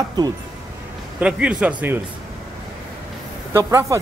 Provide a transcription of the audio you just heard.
Tudo. Tranquilo, senhoras e senhores? Então, para fazer